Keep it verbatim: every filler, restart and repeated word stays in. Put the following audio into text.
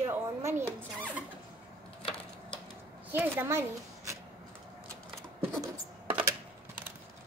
Your own money inside. Here's the money.